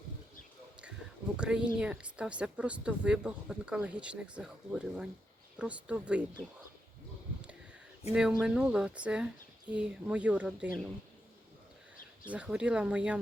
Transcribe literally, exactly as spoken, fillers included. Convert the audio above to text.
В Україні стався просто вибух онкологічних захворювань. Просто вибух. Не оминуло це і мою родину. Захворіла моя.